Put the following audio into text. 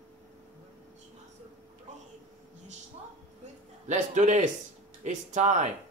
Let's do this. It's time.